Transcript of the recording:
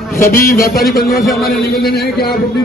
सभी व्यापारी बंधुओं से हमारे निवेदन है कि आप अपनी।